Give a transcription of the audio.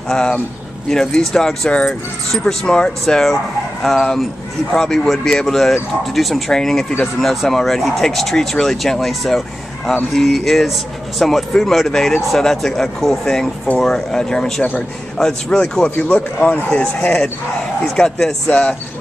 You know, these dogs are super smart, so he probably would be able to do some training if he doesn't know some already. He takes treats really gently, so he is somewhat food motivated, so that's a cool thing for a German Shepherd. It's really cool. If you look on his head, he's got this